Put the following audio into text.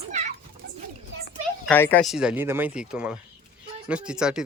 काय काशी झाली तर माहिती आहे का तुम्हाला? नुसती चाटी.